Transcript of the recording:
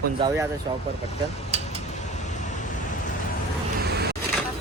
पण जाऊया आता शॉपवर पटकन.